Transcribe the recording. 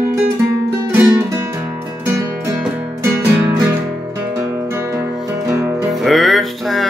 First time.